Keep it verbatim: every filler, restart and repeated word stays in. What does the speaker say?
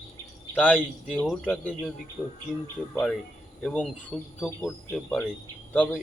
তাই দেহটাকে যদি কেউ চিনতে পারে এবং শুদ্ধ করতে পারে, তবে।